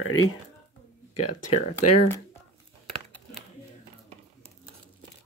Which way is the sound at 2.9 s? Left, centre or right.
Centre.